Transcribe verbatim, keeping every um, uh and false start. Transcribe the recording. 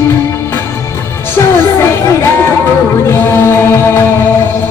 小西来蝴蝶。